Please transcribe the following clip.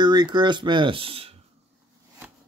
Merry Christmas.